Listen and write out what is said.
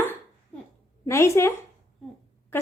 Nice आहे.